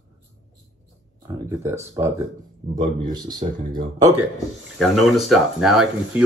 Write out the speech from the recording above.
I'm gonna get that spot that bugged me just a second ago. Okay, gotta know when to stop. Now I can feel.